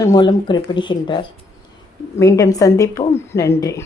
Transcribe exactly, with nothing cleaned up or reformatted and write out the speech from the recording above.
மூலம் குறிப்பிடுகின்றார். மீண்டும் சந்திப்போம். நன்றி.